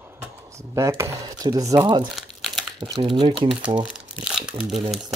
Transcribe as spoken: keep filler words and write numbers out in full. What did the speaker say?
Back to the Zod that we're looking for in Billion Star.